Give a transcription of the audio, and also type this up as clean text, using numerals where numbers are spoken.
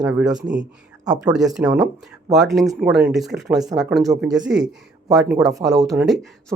వీడియోస్ని అప్లోడ్ చేస్తూనే ఉన్నాం. వాటి లింక్స్ని కూడా నేను డిస్క్రిప్షన్లో ఇస్తాను. అక్కడ నుంచి ఓపెన్ చేసి వాటిని కూడా ఫాలో అవుతుండండి. సో.